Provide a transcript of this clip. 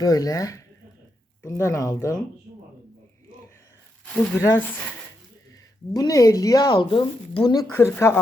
Böyle. Bundan aldım. Bu biraz, bunu 50'ye aldım. Bunu 40'a.